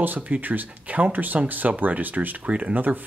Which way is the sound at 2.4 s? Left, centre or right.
Right.